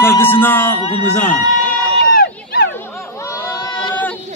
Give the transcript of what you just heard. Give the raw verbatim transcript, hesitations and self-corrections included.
Kisina uko müza.